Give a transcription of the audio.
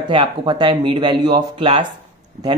हैं, आपको पता है mid value of class. Then.